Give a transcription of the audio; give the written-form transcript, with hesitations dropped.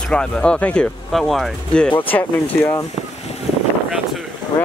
Subscriber. Oh, thank you. Don't worry. Yeah. What's happening, Tiaan? Round two.